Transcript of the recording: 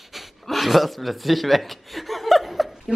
Du warst plötzlich weg.